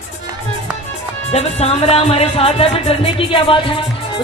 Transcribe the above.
जब सांवरा हमारे साथ है, फिर डरने की क्या बात है?